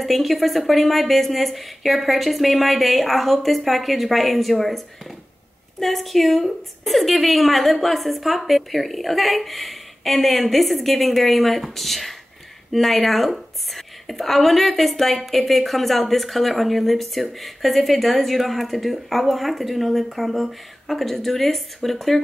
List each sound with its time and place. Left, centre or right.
0.0 s a woman's voice: centre